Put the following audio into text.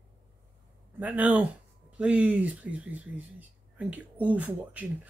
But now, please, please, please, please, please, thank you all for watching.